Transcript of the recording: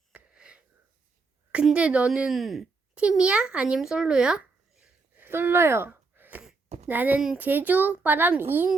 근데 너는 팀이야? 아니면 솔로야? 솔로요. 나는 제주 바람 2인.